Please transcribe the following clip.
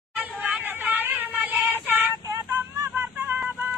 కేతమ్మ భర్త.